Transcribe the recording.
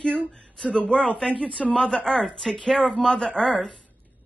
You to the world. Thank you to Mother Earth. Take care of Mother Earth.